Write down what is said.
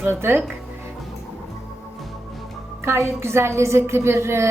Hazırladık. Gayet güzel, lezzetli bir